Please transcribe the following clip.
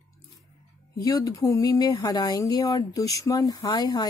युद्ध भूमि में हराएंगे और दुश्मन हाय हाय।